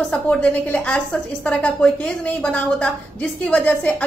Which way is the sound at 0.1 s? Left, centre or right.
Centre.